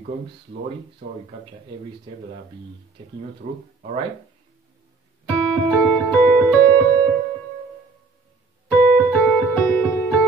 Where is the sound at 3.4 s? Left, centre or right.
Right.